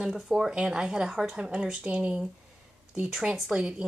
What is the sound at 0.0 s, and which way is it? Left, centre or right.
Speech, centre.